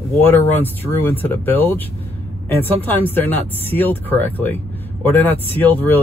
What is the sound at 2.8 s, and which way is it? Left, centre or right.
Speech, centre.